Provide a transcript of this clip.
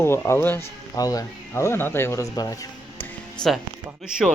Але треба його розбирати. Все. Ну що.